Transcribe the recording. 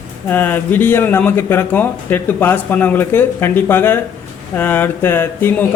விடியல் நமக்கு பிறக்கும். டெட்டு பாஸ் பண்ணவங்களுக்கு கண்டிப்பாக அடுத்த திமுக.